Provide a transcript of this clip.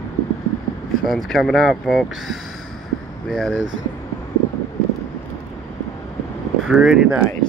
Sun's coming out, folks. Yeah, it is pretty nice.